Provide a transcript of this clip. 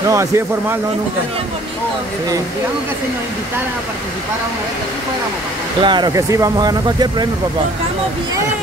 No, así de formal, no, nunca. Bien bonito. Sí. Digamos que si nos invitaran a participar a un evento, así fuéramos, papá. Claro que sí, vamos a ganar cualquier premio, papá. Estamos bien.